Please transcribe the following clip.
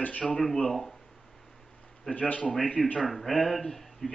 As children will, that just will make you turn red. You